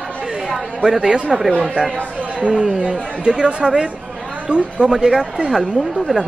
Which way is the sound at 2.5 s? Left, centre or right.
Right.